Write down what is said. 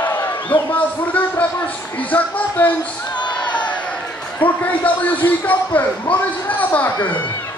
Nogmaals voor de deurtrappers, Isaac Martens. Voor KWC Kampen, Maurice Ramaker.